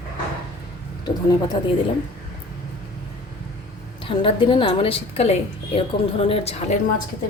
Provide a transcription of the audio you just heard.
একটু ধনে পাতা দিয়ে দিলাম। ঠান্ডার দিনে না, মানে শীতকালে এরকম ধরনের ঝালের মাছ খেতে।